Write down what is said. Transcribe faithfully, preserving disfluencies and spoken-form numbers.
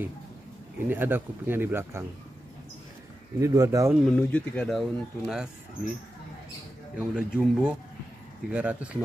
Ini ada kupingnya di belakang. Ini dua daun menuju tiga daun tunas ini yang udah jumbo tiga ratus lima.